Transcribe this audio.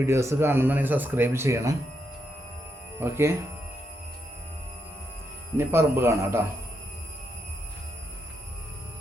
Videos കാണുന്നുണ്ടെങ്കിൽ subscribe ചെയ്യണം. Okay, ഇനി പറമ്പ് കാണാം കേട്ടോ.